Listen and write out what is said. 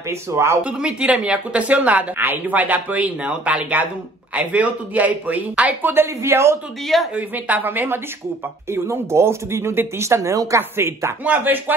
Pessoal. Tudo mentira minha, aconteceu nada. Aí não vai dar pra eu ir não, tá ligado? Aí veio outro dia aí pra eu ir. Aí quando ele via outro dia, eu inventava a mesma desculpa. Eu não gosto de ir no dentista não, caceta. Uma vez quase